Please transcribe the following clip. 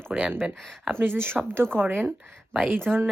করে আনবেন। আপনি যদি শব্দ করেন বা এই ধরনের।